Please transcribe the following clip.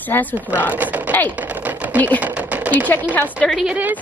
Obsessed with rocks. Hey, you checking how sturdy it is?